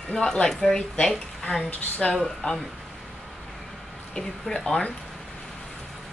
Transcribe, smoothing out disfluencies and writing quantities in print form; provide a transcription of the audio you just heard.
Not like very thick, and so if you put it on.